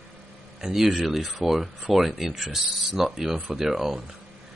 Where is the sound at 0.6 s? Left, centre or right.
Centre.